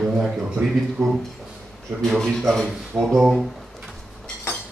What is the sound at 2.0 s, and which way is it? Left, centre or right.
Speech, centre.